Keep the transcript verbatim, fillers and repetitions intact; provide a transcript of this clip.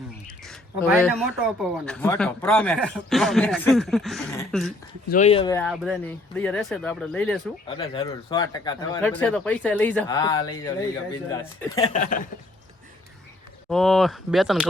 ભાઈને મોટો અપાવવાનો. મોટો પ્રોમેક્સ. જોઈએ હવે આ બધાની દયા રહેશે તો આપણે લઈ લેશું. અરે જરૂર, સો ટકા તમારે. ઘટશે તો પૈસા લઈ જાઓ. હા, લઈ જાઓ, લઈ જાઓ, બિંદાસ. ઓ બે ત્રણ.